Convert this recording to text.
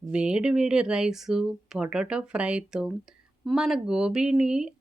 వేడి వేడి rice, potato ఫ్రైతో మన గోబీని.